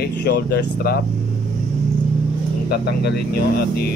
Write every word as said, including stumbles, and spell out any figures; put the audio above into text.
Shoulder strap. Kung tatanggalin nyo at